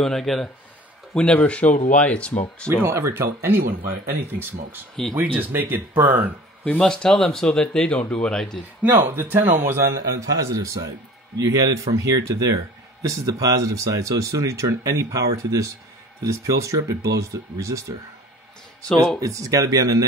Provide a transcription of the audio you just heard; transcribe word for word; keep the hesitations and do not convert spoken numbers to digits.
And I gotta. We never showed why it smoked. So. We don't ever tell anyone why anything smokes. We He, he. just make it burn. We must tell them so that they don't do what I did. No, the ten ohm was on, on the positive side. You had it from here to there. This is the positive side. So as soon as you turn any power to this to this pill strip, it blows the resistor. So it's, it's got to be on the